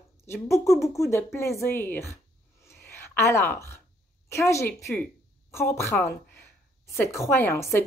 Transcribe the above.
J'ai beaucoup, beaucoup de plaisir. Alors, quand j'ai pu comprendre cette croyance, cette